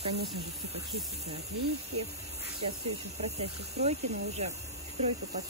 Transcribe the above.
Конечно же, все почистится от листьев. Сейчас все еще в процессе стройки, но уже стройка под